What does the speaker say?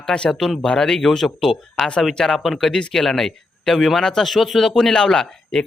आकाशातून भरारी घेऊ शकतो असा विचार आपण कधीच केला नाही. त्या विमानाचा शोधसुद्धा कोणी लावला? एक.